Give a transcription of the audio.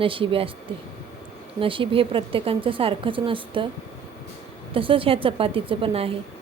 नशिबी असते. नशीब हे प्रत्येकांचं सारखंच नसतं, तसंच ह्या चपातीचं पण आहे.